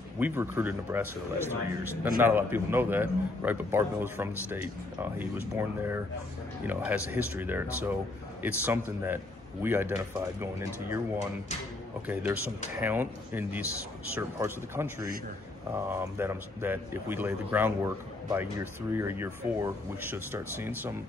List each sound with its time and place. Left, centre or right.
0.2 s a man's voice: centre